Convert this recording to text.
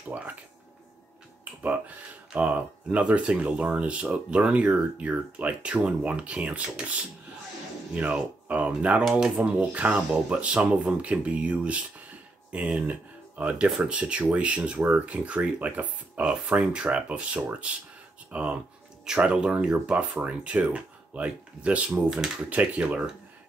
Block. But another thing to learn is learn your like 2-in-1 cancels. You know, not all of them will combo, but some of them can be used in different situations where it can create like a frame trap of sorts. Try to learn your buffering too. Like this move in particular.